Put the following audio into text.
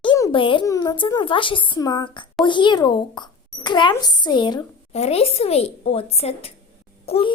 Імбир, ну це на ваш смак, огірок, крем-сир, рисовий оцет.